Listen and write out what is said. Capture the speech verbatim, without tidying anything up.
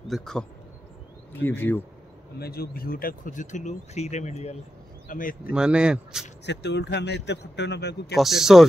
ଦେଖ କି ଭ୍ୟୁ। ଆମେ ଯୋଉ ଭ୍ୟୁଟା ଖୋଜୁଥିଲୁ, ଫ୍ରିରେ ମିଳିଗଲା। ଆମେ ଏତେ ମାନେ ସେତେବେଳଠୁ ଆମେ ଏତେ ଫଟୋ ନେବାକୁ କଷ।